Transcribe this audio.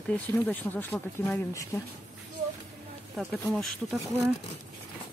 Это я сегодня удачно зашла, такие новиночки. Так, это у нас что такое?